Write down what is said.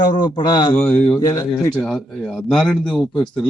ಅವರು ಪಡ. 16 ಉಪಯೋಗಿಸ್ತಿರಲ್ಲ.